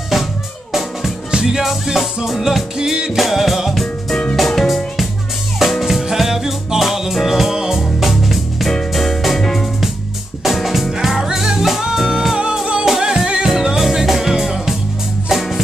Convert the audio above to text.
Gee, I feel so lucky, girl, to have you all alone. I really love the way you love me, girl.